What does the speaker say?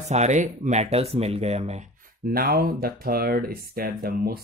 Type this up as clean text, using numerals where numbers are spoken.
सारे मेटल्स मिल गए हमें। Now the third step, the most